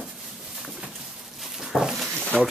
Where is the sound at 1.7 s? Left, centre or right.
Centre.